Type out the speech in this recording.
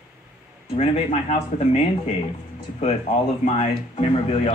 Renovate my house with a man cave to put all of my memorabilia.